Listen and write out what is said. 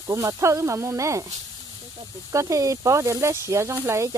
Kuv mam thauj wb mam mus me. Koj thiaj paub tias nplej siav zoo hlais.